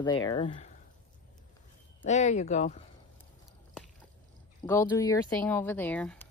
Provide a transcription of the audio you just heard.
There. There you go. Go do your thing over there.